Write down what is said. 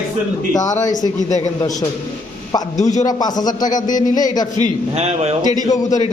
দাঁড়াইছে কি দেখেন দর্শক, দুই জোড়া 5000 টাকা দিয়ে নিলে এটা ফ্রি। হ্যাঁ ভাই, টেডি কবুতর।